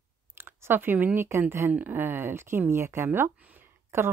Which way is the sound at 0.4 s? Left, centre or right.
Right.